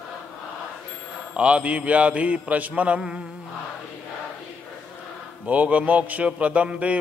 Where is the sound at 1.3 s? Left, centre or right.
Right.